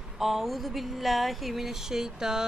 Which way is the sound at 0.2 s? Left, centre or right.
Centre.